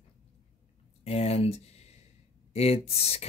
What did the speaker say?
And it's